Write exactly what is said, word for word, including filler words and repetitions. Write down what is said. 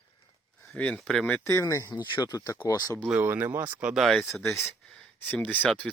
Він примітивний, нічого тут такого особливого нема. Складається десь сімдесят відсотків.